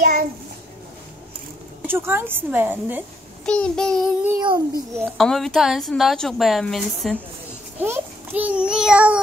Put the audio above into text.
En çok hangisini beğendin? Beni beğeniyorum bile. Ama bir tanesini daha çok beğenmelisin. Hep beğeniyorum.